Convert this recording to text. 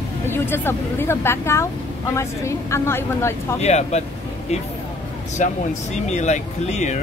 You just a little back out on my screen. I'm not even like talking. Yeah, but if someone see me like clear.